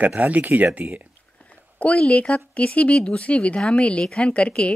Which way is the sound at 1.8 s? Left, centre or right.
Left.